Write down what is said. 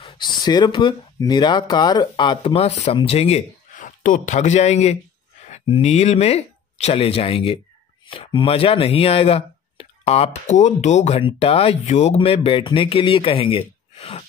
सिर्फ निराकार आत्मा समझेंगे तो थक जाएंगे, नील में चले जाएंगे, मजा नहीं आएगा। आपको 2 घंटा योग में बैठने के लिए कहेंगे।